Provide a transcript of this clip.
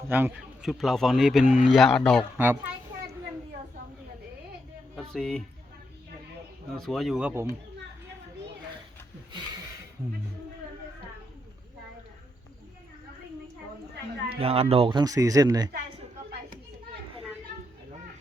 ยางชุดเพลาฝั่งนี้เป็นยางอัดดอกนะครับ ใช้แค่เดือนเดียว2 เดือนเองเดือน FC ยังสวยอยู่ครับผม ยางอัดดอกทั้งสี่เส้นเลย ใจสุดก็ไปศรีสะเกษแค่นั้นเอง